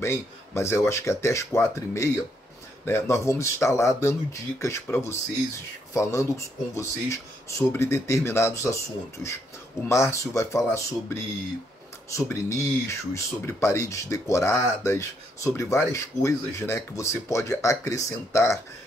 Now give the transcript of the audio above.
Bem, mas eu acho que até as 4:30, né, nós vamos estar lá dando dicas para vocês, falando com vocês sobre determinados assuntos. O Márcio vai falar sobre nichos, sobre paredes decoradas, sobre várias coisas, né, que você pode acrescentar.